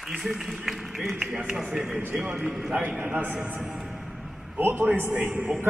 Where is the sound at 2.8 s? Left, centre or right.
Right.